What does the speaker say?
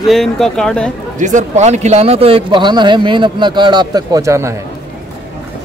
ये इनका कार्ड है। जी सर, पान खिलाना तो एक बहाना है, मेन अपना कार्ड आप तक पहुंचाना है।